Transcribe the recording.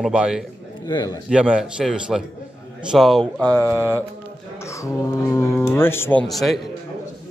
To buy it. Really? Yeah, mate, seriously. So, Chris wants it.